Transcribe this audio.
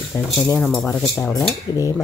தனித்தனியாக நம்ம வறுக்க தேவையில்ல. இதே மாதிரி.